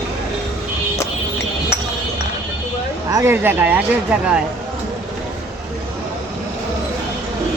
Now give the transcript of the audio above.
আগের জায়গায়, আগের জায়গায়।